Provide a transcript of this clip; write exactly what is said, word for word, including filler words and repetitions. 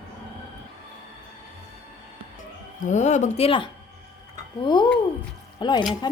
เออเบิ่งติล่ะ โอ้ อร่อยนะคะ